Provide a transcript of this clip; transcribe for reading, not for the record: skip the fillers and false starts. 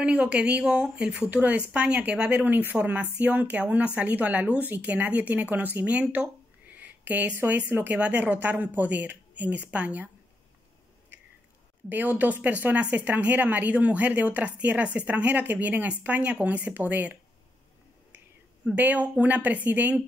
Lo único que digo, el futuro de España, que va a haber una información que aún no ha salido a la luz y que nadie tiene conocimiento, que eso es lo que va a derrotar un poder en España. Veo dos personas extranjeras, marido y mujer de otras tierras extranjeras que vienen a España con ese poder. Veo una presidenta.